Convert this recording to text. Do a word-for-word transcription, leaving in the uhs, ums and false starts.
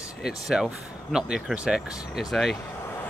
Itself, not the Ikarus X, is a